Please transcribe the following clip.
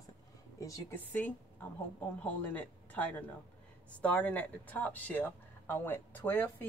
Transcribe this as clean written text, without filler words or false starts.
As you can see, I hope I'm holding it tight enough. Starting at the top shelf, I went 12 feet.